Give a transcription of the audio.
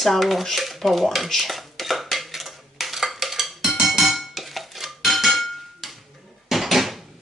Całość połączę.